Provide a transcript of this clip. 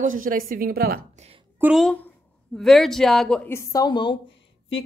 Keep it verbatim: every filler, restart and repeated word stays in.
Deixa eu tirar esse vinho pra lá. Cru, verde água e salmão.